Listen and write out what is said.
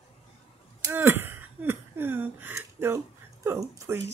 No, no, please.